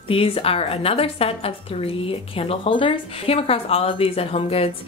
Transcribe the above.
These are another set of 3 candle holders. I came across all of these at HomeGoods.